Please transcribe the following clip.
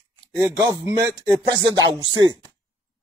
A government, a president that will say,